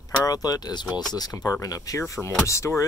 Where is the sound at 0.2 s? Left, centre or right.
Left.